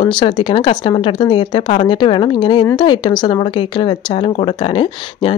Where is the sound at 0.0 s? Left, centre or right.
Left.